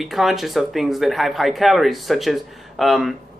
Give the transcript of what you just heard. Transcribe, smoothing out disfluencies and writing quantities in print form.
Conscious of things that have high calories, such as